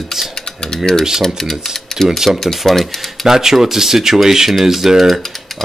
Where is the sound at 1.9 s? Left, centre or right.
Centre.